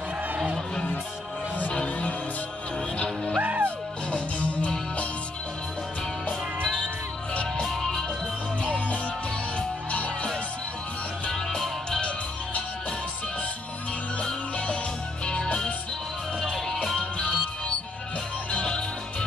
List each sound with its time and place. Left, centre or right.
1.7 s music: left
3.3 s music: right
4.1 s music: left
7.6 s music: centre
8.6 s music: left
11.3 s music: centre
15.2 s music: left
16.5 s music: centre
17.0 s music: left
18.7 s music: left